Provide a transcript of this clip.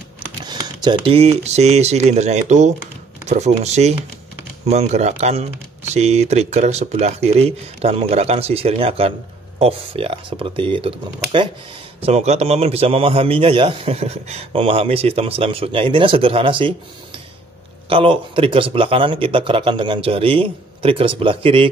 Jadi si silindernya itu berfungsi menggerakkan si trigger sebelah kiri dan menggerakkan sisirnya akan off ya, seperti itu teman-teman. Oke, semoga teman-teman bisa memahaminya ya. Memahami sistem slam shootnya. Intinya sederhana sih. Kalau trigger sebelah kanan kita gerakkan dengan jari, trigger sebelah kiri